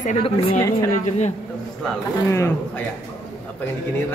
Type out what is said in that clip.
Saya duduk di sini Gimana aja. Manajernya? Selalu kayak pengen diginiin.